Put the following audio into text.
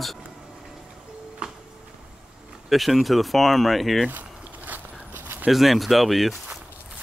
Addition to the farm right here. His name's W.